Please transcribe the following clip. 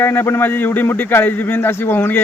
काय नाही, पण माझी एवढी मोठी काळी जमीन अशी वाहून गेली.